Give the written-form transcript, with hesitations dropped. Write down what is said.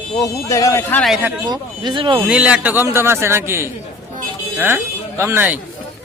ও হুদ দেখা খাড়াই থাকবো। নিলে একটা কম টম আছে নাকি? হ্যাঁ, কম নাই।